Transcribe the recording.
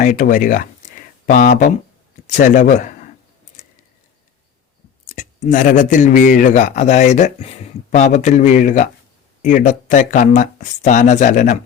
ആയിട്ട് വരിക. പാപം, ചെലവ്, നരകത്തിൽ വീഴുക, അതായത് പാപത്തിൽ വീഴുക, ഇടത്തെ കണ്ണ്, സ്ഥാനചലനം.